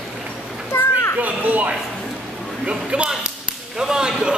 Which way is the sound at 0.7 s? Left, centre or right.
Left.